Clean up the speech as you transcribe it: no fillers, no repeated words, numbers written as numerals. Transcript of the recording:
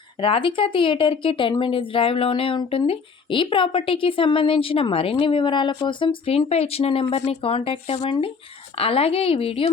రాధికా థియేటర్కి 10 మినిట్స్ డ్రైవ్లోనే ఉంటుంది. ఈ ప్రాపర్టీకి సంబంధించిన మరిన్ని వివరాల కోసం స్క్రీన్పై ఇచ్చిన నెంబర్ని కాంటాక్ట్ అవ్వండి. అలాగే ఈ వీడియో.